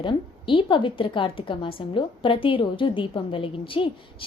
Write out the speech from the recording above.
ఈ పవిత్ర కార్తీక మాసంలో ప్రతిరోజు దీపం వెలిగించి.